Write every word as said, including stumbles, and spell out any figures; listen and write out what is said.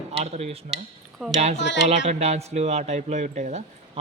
ఆడతారు చూసిన డాన్స్లు, కోలాటం డాన్స్లు ఆ టైప్లో ఉంటాయి కదా.